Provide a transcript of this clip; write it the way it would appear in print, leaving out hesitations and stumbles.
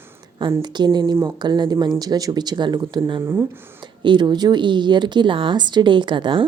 అందుకే నేను ఈ మొక్కలను అది మంచిగా చూపించగలుగుతున్నాను. ఈరోజు ఈ ఇయర్కి లాస్ట్ డే కదా.